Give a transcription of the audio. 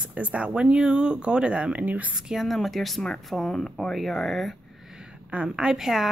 Is that when you go to them and you scan them with your smartphone or your iPad.